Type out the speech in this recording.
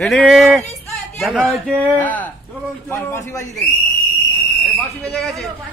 Ready, দেখা হয়েছে। বাঁশি বাজিয়ে দেন, বাঁশি বেজে গেছে।